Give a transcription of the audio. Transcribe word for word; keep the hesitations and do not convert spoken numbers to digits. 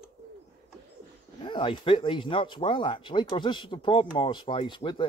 Yeah, they fit these nuts well, actually, because this is the problem I was faced with.